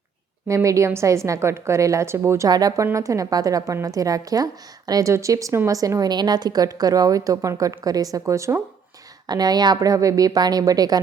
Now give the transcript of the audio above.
મેં medium સાઇઝના cut કરેલા છે, બહુ જાડા પણ નથી અને પાતળા પણ નથી રાખ્યા. અને જો ચિપ્સનું મશીન હોય ને એનાથી કટ કરવા હોય તો પણ કટ કરી શકો છો. અને અહીંયા આપણે હવે બે પાણી બટેકા.